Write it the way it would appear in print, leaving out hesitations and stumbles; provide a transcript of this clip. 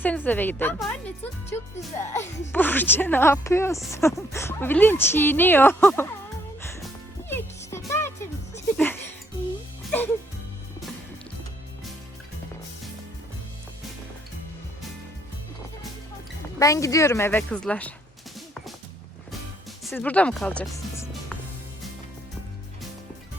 Seniz eve gidelim. Ama anne tadı çok güzel. Burcu ne yapıyorsun? Bu bildiğin çiğniyor. Yok işte tertemiz. Ben gidiyorum eve kızlar. Siz burada mı kalacaksınız?